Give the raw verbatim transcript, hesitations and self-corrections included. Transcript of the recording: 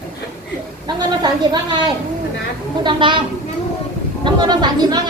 น้ำเงินภาษาอังกฤษว่าไง พูดดังๆ น้ำเงินภาษาอังกฤษว่าไง